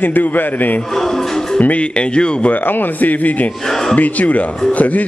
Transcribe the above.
Can do better than me and you, but I want to see if he can beat you though, cause he